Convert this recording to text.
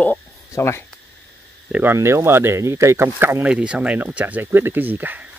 Sau này. Thế còn nếu mà để những cây cong cong này thì sau này nó cũng chả giải quyết được cái gì cả.